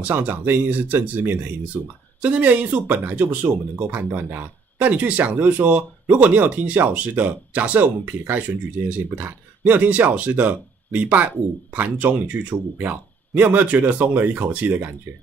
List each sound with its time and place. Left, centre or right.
0.0 s speech: right
3.4 s speech: right